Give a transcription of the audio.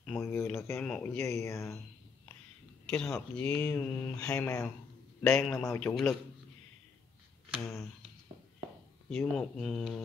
Mọi người là cái mẫu giày kết hợp với hai màu, đen là màu chủ lực, với một.